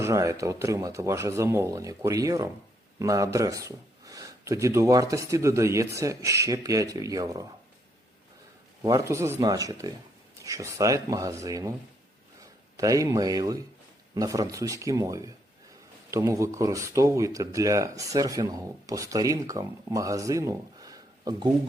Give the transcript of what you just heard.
Бажаєте отримати ваше замовлення кур'єром на адресу, тоді до вартості додається ще 5 євро. Варто зазначити, що сайт магазину та імейли на французькій мові, тому використовуйте для серфінгу по сторінкам магазину Google.